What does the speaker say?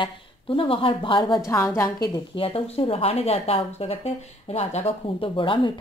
तो ना बाहर बाहर बाहर झांक झांक के देखी है, तो उससे रहा नहीं जाता। उसका कहते हैं राजा का खून तो बड़ा मीठा।